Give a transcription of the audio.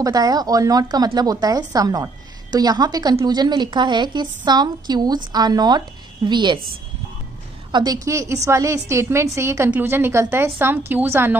बताया all not का मतलब होता है सम not. तो यहाँ पे कंक्लूजन में लिखा है कि some Q's are not VS। अब देखिए इस वाले स्टेटमेंट से ये कंक्लूजन निकलता है सम क्यूज are.